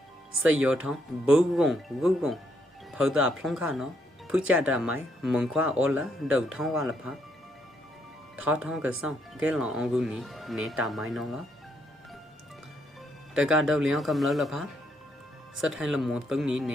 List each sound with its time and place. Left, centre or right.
0.4 s speech: centre
8.4 s speech: centre
13.3 s speech: centre